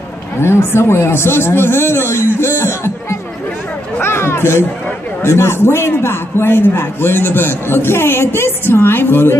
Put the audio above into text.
Well, somewhere else. Susquehanna, are you there? Okay. Way in the back, way in the back. Way in the back. Okay, at this time,